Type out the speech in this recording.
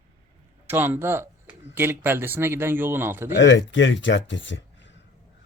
Şu anda Gelik beldesine giden yolun altı değil mi? Evet, Gelik Caddesi.